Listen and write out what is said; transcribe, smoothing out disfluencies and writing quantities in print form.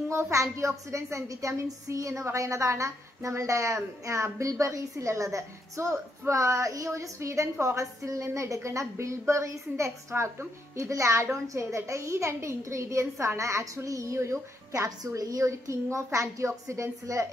Of antioxidants and vitamin C എന്ന് പറയുന്നതാണ് നമ്മളുടെ ബിൽബറീസിലുള്ളത്. സോ ഈ ഒരു സ്വീഡൻ ഫോറസ്റ്റിൽ നിന്ന് എടുക്കുന്ന ബിൽബറീസിന്റെ എക്സ്ട്രാക്റ്റും ഇതിൽ ആഡ് ഓൺ ചെയ്തിട്ട് ഈ രണ്ട് ഇൻഗ്രീഡിയൻസ് ആണ് ആക്ച്വലി ഈ ഒരു ക്യാപ്സ്യൂൾ, ഈ ഒരു king of anti ഓക്സിഡൻസിൽ.